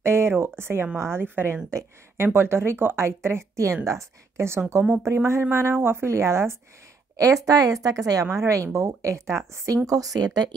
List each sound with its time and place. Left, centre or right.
0.0 s speech: right
7.2 s a woman's voice: right
9.8 s a woman's voice: right